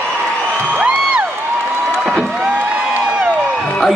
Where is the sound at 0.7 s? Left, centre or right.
Right.